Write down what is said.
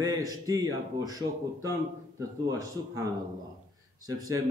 Vesh ti apo shokut tënd të thuash Subhanallah, sepse.